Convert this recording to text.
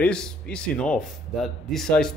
It's enough that this size.